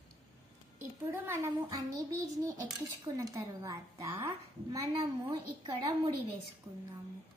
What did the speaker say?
ఇప్పుడు మనము అన్ని బీడ్స్ని ఎక్కించుకున్న తర్వాత మనము ఇక్కడ ముడి వేసుకుందాము.